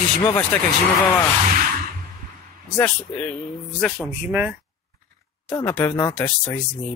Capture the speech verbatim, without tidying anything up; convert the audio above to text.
Zimować tak jak zimowała w, zesz w zeszłą zimę, to na pewno też coś z niej.